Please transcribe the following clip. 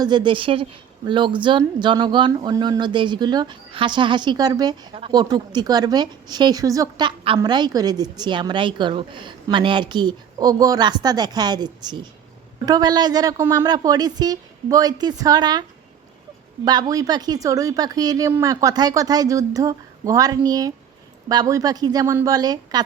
যে দেশের লোকজন, জনগণ, অন্য অন্য দেশগুলো হাসাহাসি করবে, কটূক্তি করবে, সেই সুযোগটা আমরাই করে দিচ্ছি, আমরাই করব, মানে আর কি ওগো রাস্তা দেখায় দিচ্ছি। ছোটোবেলায় যেরকম আমরা পড়েছি বইতি ছড়া, বাবুই পাখি চড়ুই পাখির কথায় কথায় যুদ্ধ ঘর নিয়ে, বাবুই পাখি যেমন বলে।